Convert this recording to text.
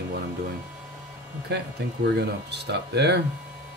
What I'm doing. Okay, I think we're gonna stop there.